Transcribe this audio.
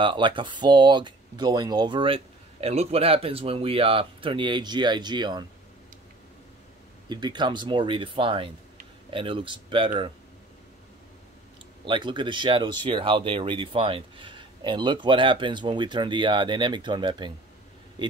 Like a fog going over it. And look what happens when we turn the HGIG on. It becomes more redefined and it looks better. Like, look at the shadows here, how they are redefined. And look what happens when we turn the dynamic tone mapping. It